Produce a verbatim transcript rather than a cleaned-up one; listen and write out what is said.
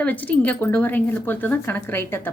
வச்சுட்டு இங்கே கொண்டு வரீங்கிறத பொறுத்து தான் கணக்கு ரைட்டாக.